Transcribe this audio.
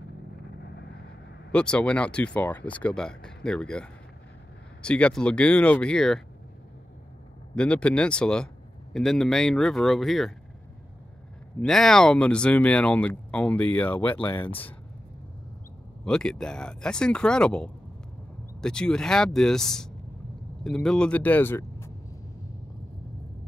Whoops, I went out too far. Let's go back. There we go. So you got the lagoon over here, then the peninsula, and then the main river over here. Now I'm going to zoom in on the wetlands. Look at that. That's incredible that you would have this in the middle of the desert.